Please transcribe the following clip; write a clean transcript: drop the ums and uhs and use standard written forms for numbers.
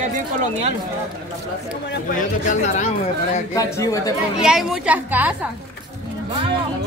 Es bien colonial. Yo que al naranjo me parece aquí. Está chivo este Y hay muchas casas.